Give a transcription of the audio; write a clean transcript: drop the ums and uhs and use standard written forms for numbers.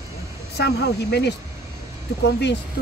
Somehow he managed to convince.